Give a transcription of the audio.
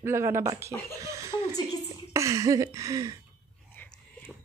लगाना बाकी है।